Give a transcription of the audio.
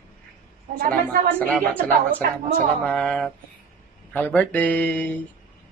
Salamat sa 1 million na Salamat, salamat, salamat, pautang mo. Salamat. Happy birthday!